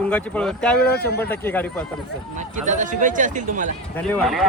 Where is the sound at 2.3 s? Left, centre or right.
Right.